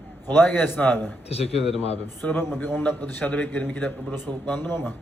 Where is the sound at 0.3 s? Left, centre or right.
Left.